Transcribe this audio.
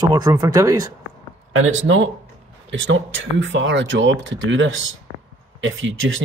So much room for activities. And it's not too far a job to do this if you just